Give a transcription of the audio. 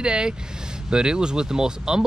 Today, but it was with the most